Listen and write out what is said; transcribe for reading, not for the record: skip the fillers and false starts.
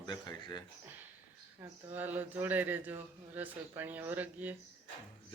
દેખાય છે. હા, તો હાલો જોડાઈ રહેજો, રસોઈ પાણી વરગીએ.